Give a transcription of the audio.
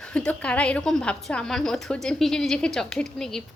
তো কারা এরকম ভাবছো আমার মতো যে নিজে নিজেকে চকলেট কিনে গিফট